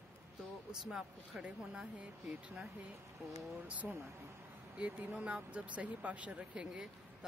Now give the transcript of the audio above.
तो उसमें आपको खड़े होना है, बैठना है और सोना है। ये तीनों में आप जब सही पोस्चर रखेंगे तो।